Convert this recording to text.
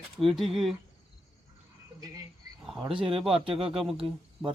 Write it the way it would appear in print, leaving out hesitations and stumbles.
വീട്ടിക്ക്. അവിടെ ചെറിയ പാർട്ടിയൊക്കെ വെക്കാം നമുക്ക്.